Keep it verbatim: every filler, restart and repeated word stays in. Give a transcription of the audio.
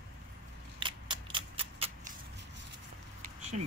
Şimdi.